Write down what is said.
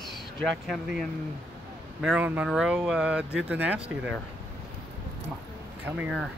Jack Kennedy and Marilyn Monroe did the nasty there. Come on, come here.